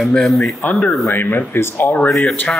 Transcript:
And then the underlayment is already attached.